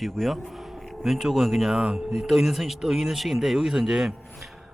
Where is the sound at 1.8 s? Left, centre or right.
Centre.